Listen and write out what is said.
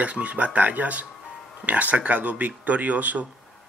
Mis batallas, me has sacado victorioso.